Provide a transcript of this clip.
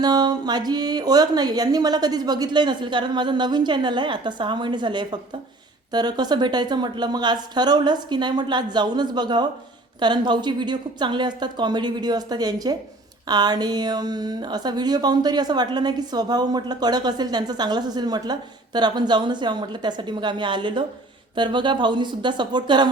माझी ओळख नाही, यांनी मला कधीच बघितलंही नसेल, कारण माझं नवीन चॅनल आहे, आता 6 महिने झाले आहे फक्त. तर कसं भेटायचं म्हटलं, मग आज ठरवलंच की नाही म्हटलं आज जाऊनच बघावं, कारण भाऊचे व्हिडिओ खूप चांगले असतात, कॉमेडी व्हिडिओ असतात यांचे. आणि असा व्हिडिओ पाहून तरी असं वाटलं नाही की स्वभाव म्हटलं कडक असेल त्यांचा, चांगलाच असेल म्हटलं, तर आपण जाऊनच यावं म्हटलं. त्यासाठी मग आम्ही आलेलो. तर बघा, भाऊनी सुद्धा सपोर्ट करा.